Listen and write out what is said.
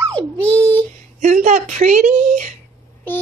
Isn't that pretty?